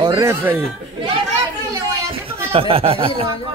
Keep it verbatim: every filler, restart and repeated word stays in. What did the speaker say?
O referee.